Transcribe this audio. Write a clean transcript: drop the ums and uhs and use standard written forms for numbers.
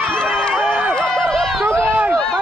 Go boys!